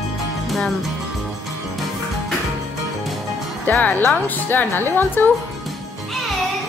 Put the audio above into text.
Dan daar langs, daar naar Luan toe.